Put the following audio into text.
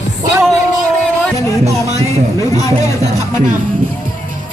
โอ้ จะหนีต่อไหมหรือพาวเวอร์จะขับมานำ